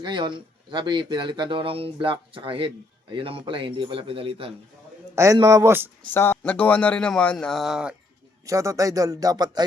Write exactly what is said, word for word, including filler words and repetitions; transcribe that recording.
Ngayon, sabi pinalitan daw ng block tsaka head. Ayun naman pala, hindi pala pinalitan. Ayan mga boss, sa nagawa na rin naman, ah, shoutout idol, dapat.